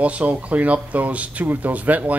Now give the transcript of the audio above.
Also clean up those two of those vent lines.